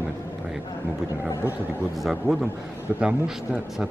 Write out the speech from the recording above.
Этот проект. Мы будем работать год за годом, потому что